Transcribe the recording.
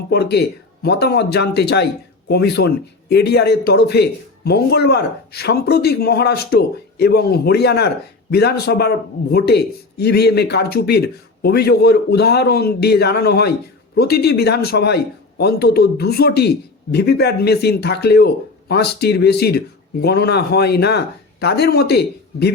সম্পর্কে মতামত জানতে চায় কমিশন। এডিআরের তরফে মঙ্গলবার সাম্প্রতিক মহারাষ্ট্র এবং হরিয়ানার বিধানসভার ভোটে ইভিএমে কারচুপির অভিযোগের উদাহরণ দিয়ে জানানো হয়, প্রতিটি বিধানসভায় অন্তত 200টি ভিভিপ্যাট মেশিন থাকলেও 5টির বেশির গণনা হয় না। তাদের মতে।